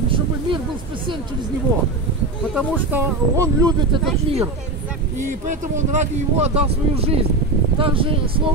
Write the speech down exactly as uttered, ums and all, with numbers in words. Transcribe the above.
Чтобы мир был спасен через него. Потому что он любит этот мир. И поэтому он ради его отдал свою жизнь. Также слово.